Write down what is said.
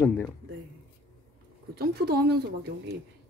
네. 그 점프도 하면서 막 여기.